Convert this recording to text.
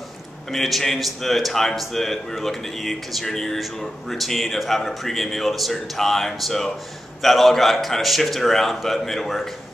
I mean, it changed the times that we were looking to eat because you're in your usual routine of having a pregame meal at a certain time. So that all got kind of shifted around, but made it work.